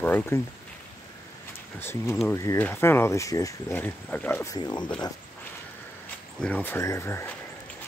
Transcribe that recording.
Broken. I seen one over here. I found all this yesterday. I got a feeling, but I went on forever.